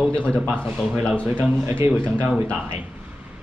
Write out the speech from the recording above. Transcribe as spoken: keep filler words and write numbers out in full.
啲，去到八十度，佢漏水更誒機會更加會大。